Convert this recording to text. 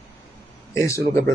Eso es lo que